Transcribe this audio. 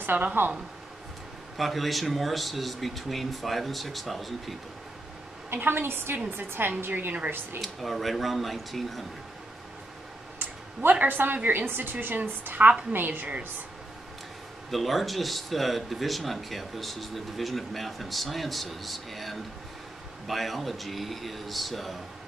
Minnesota home? Population of Morris is between 5,000 and 6,000 people. And how many students attend your university? Right around 1,900. What are some of your institution's top majors? The largest division on campus is the Division of Math and Sciences, and biology is